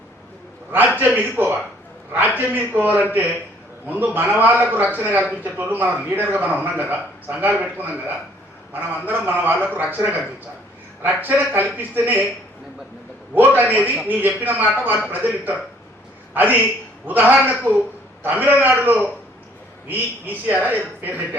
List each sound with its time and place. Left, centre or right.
0.7 s speech: right
9.0 s speech: right
13.3 s a man's voice: right